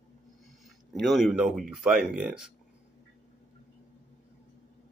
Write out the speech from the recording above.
You don't even know who you fighting against.